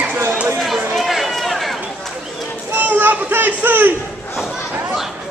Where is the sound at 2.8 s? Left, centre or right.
Right.